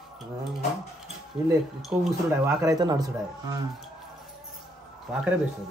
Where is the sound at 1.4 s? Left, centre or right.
Centre.